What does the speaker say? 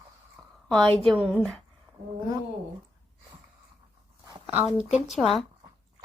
와, 이제 먹는다. 오. 아, 언니 끊지 마.